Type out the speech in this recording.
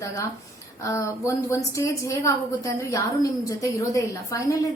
ಒಂದ್ ಸ್ಟೇಜ್ ಹೇಗಾಗೋಗುತ್ತೆ ಅಂದ್ರೆ ಯಾರು ನಿಮ್ ಜೊತೆ ಇರೋದೇ ಇಲ್ಲ. ಫೈನಲ್.